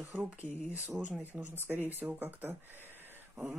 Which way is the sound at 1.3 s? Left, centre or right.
Right.